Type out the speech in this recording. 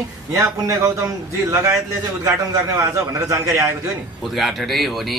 यहाँ पुण्य गौतमजी लगायतले चाहिँ उद्घाटन गर्ने आज भनेर जानकारी आएको थियो नि। उद्घाटनै हो नि।